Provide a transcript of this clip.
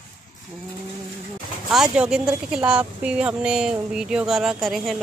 आज जोगिंदर के खिलाफ भी हमने वीडियो वगैरह करे हैं।